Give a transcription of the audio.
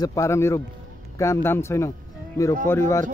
पारा मेरो काम धाम छैन, मेरो परिवार।